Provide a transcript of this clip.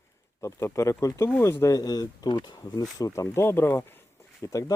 Тобто перекультивую тут, внесу там добрива і так далі.